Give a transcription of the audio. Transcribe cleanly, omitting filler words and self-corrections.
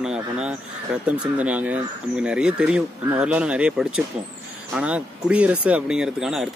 அப்படின்னா ரத்தம் சிந்தினாங்க. நமக்கு நிறைய தெரியும், நம்ம வரலாறு நிறைய படிச்சிருப்போம். ஆனால் குடியரசு அப்படிங்கிறதுக்கான அர்த்தம்.